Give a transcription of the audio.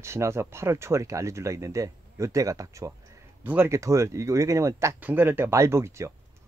지나서 8월 초 이렇게 알려주려고 했는데 요때가 딱 좋아. 누가 이렇게 더워요. 이거 왜 그러냐면 딱 분갈이할 때가 말복 있죠.